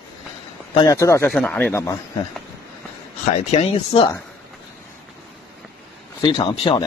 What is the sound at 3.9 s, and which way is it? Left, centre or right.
Speech, left.